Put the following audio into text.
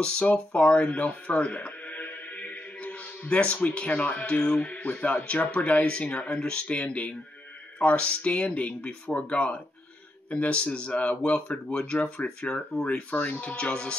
So far and no further. This we cannot do without jeopardizing our understanding, our standing before God. And this is Wilford Woodruff referring to Joseph.